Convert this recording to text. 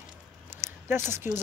Dessas que usa.